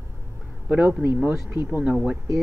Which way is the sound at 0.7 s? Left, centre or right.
Right.